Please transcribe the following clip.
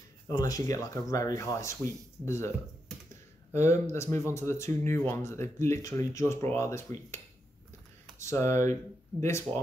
Unless you get like a very high sweet dessert. Let's move on to the two new ones that they've literally just brought out this week. So this one.